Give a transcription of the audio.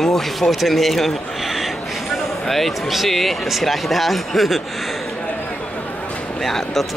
We mogen een foto nemen. Hey, merci. Dat is graag gedaan. Ja, dat